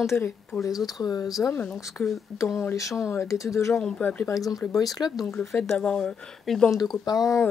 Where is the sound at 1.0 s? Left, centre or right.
Left.